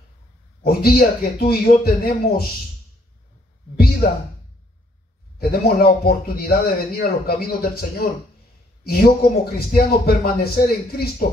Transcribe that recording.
Hoy día que tú y yo tenemos vida, tenemos la oportunidad de venir a los caminos del Señor. Y yo como cristiano permanecer en Cristo.